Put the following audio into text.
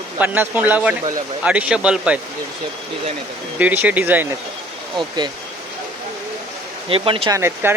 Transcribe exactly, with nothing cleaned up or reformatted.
पन्नास फूट लागवड. बल्ब आहे. अडीचशे बल्ब आहेत. दीडशे डिझाईन येतात. दीडशे डिझाईन आहेत. ओके, हे पण छान आहेत. काय?